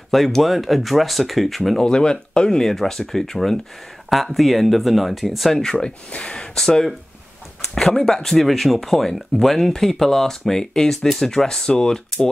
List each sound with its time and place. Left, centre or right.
0.1 s speech: centre
1.8 s speech: centre
4.1 s speech: centre
5.5 s speech: centre
6.5 s speech: centre